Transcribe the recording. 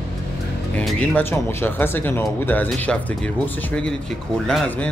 Engine بچه ها مشخصه که نابوده. از این شفت گیربکسش بگیرید که کلا از بین.